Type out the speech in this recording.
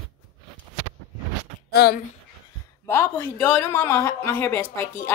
But don't mind my hairband spiky.